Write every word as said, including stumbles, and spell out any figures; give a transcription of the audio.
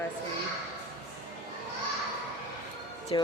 જો.